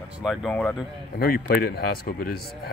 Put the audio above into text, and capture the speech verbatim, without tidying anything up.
I just like doing what I do. I know you played it in high school, but is